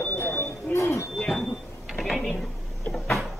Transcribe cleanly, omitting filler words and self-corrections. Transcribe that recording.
Yeah.